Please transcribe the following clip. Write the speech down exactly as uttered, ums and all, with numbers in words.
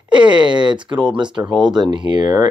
It's good old Mister Holden here.